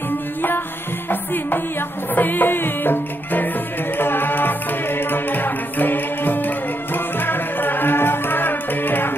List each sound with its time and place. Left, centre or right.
2.1 s music: left